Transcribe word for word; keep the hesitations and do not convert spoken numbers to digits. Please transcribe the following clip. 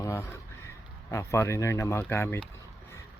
Mga ah, foreigner na magamit.